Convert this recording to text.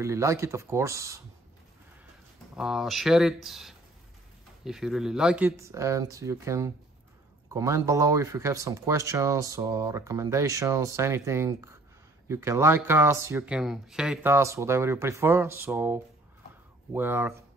Really like it, of course. Share it if you really like it, and you can comment below if you have some questions or recommendations, anything. You can like us, you can hate us, whatever you prefer. So we are